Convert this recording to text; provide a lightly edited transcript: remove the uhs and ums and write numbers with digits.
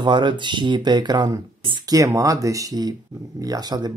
Vă arăt și pe ecran schema, deși e așa de